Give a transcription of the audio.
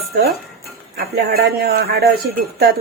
असतं. आपल्या हाडं अशी दुखतात.